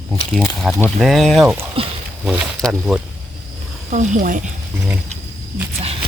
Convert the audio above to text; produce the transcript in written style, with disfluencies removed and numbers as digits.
กางเกงขาดหมดแล้ว โอ้ยสั้นโพด ต้องหวย แม่น นี่จ้ะ